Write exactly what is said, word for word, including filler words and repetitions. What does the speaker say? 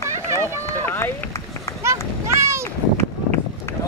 Noch drei. Noch drei.